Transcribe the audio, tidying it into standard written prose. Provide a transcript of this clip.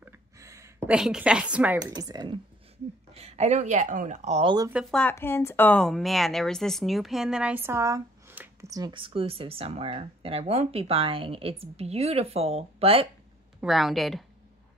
Like, that's my reason. I don't yet own all of the flat pins. Oh man, there was this new pin that I saw that's an exclusive somewhere that I won't be buying. It's beautiful, but rounded.